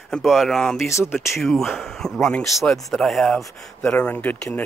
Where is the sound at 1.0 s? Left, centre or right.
Centre.